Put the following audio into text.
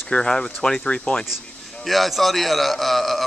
Career high with 23 points. Yeah, I thought he had a